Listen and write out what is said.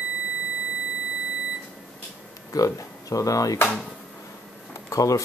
Good. So now you can color.